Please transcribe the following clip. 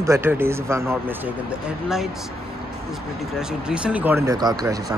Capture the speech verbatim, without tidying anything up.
Better days, if I'm not mistaken. The headlights is pretty crashed. It recently got into a car crash, if I'm